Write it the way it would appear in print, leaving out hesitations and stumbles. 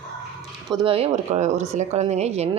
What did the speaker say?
பொதுவாகவே ஒரு சில குழந்தைங்க என்ன